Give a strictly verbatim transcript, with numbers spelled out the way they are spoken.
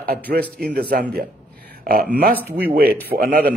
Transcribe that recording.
Addressed in the Zambia? Uh, must we wait for another